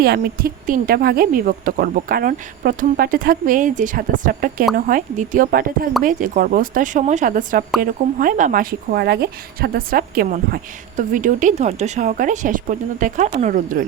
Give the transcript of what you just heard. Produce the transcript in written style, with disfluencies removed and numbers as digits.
আমি ঠিক তিনটা ভাগে বিভক্ত করব, কারণ প্রথম পার্টে থাকবে যে সাদা স্রাবটা কেন হয়, দ্বিতীয় পার্টে থাকবে যে গর্ভাবস্থার সময় সাদা স্রাব কীরকম হয় বা মাসিক হওয়ার আগে সাদা স্রাব কেমন হয়। তো ভিডিওটি ধৈর্য সহকারে শেষ পর্যন্ত দেখার অনুরোধ রইল।